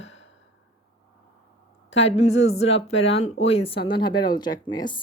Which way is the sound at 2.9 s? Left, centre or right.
Left.